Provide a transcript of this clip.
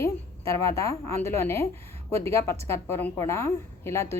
తర్వాత అందులోనే కొద్దిగా పచ్చకర్పూరం కూడా ఇలా.